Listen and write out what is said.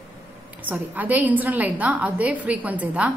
Sorry, அதே incident light தான், அதே ஃப்ரீக்வன்சி தான்.